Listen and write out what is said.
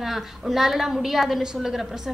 உன்னாலலாம் முடியாதுன்னு சொல்லுகிற பிரசங்கம்.